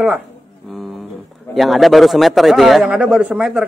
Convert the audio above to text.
Lah. Yang ada baru semeter itu ya? Yang ada baru semeter.